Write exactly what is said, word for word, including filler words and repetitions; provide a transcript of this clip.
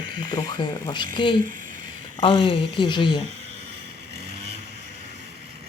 Який трохи важкий, але який вже є.